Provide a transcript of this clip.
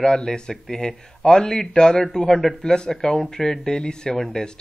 ले सकते हैं। Only $200 plus account trade daily 7 days।